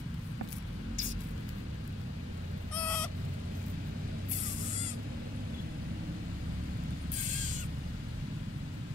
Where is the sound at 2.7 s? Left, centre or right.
Centre.